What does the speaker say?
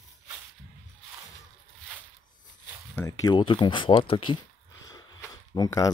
Olha aqui outro com foto aqui. De um casal.